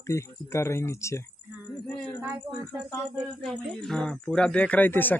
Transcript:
उतर रही नीचे। हाँ, पूरा देख रही थी।